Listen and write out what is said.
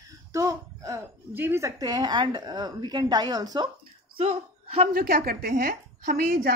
तो जी भी सकते हैं and we can die also. So हम जो क्या करते हैं, हमें ये